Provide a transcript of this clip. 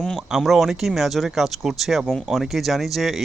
আমরা অনেকেই মেজরে কাজ করছি এবং অনেকেই জানি যে।